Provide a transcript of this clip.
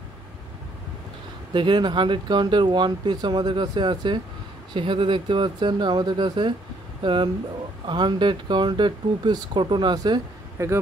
দেখে নিন, 100 কাউন্টের one piece আমাদের কাছে আছে। সে সাথে দেখতে পাচ্ছেন আমাদের কাছে 100 কাউন্টের two piece cotton আছে। একদম।